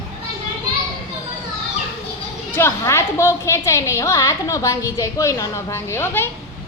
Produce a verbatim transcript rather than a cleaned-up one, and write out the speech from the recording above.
જો હાથ બહુ ખેંચાય નહીં હો, હાથ નો ભાંગી જાય, કોઈનો ન ભાંગે હો ભાઈ.